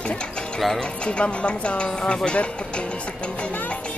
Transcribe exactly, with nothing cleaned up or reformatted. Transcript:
Claro. Sí, vamos, vamos a, a volver porque necesitamos.